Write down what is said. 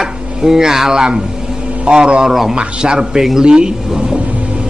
Ngalam ora-ora mahsyar ping 5.